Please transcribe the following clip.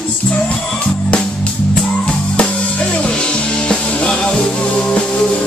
Wow.